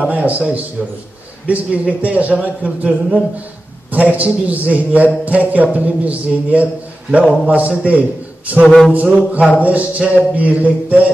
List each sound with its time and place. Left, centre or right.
0.1 s a man's voice: right
1.5 s a man's voice: right
8.6 s speech: centre
8.9 s a man's voice: right